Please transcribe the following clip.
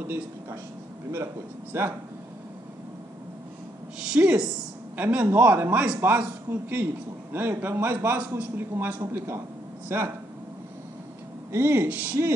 Odeio explicar X, primeira coisa, certo? X é menor, é mais básico que Y, né? Eu pego o mais básico e explico o mais complicado, certo? E X